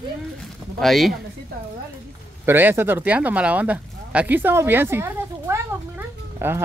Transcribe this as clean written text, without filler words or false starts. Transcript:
Ahí. Pero ella está torteando, mala onda. Aquí estamos bien, sí. Sus huevos, mira. Ajá.